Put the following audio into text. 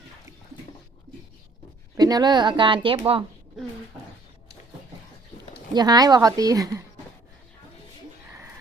เป็นแนวเลออาการเจ็บบ่ อย่าหายบ่เขาตี